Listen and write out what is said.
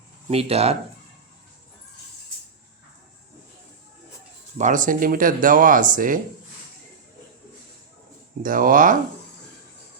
12 centimetre দেওয়া আছে, দেওয়া।